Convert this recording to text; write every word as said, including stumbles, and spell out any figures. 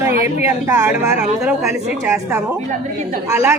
AP అంతా ఆడవారు అందరం కలిసి చేస్తాము. అలా.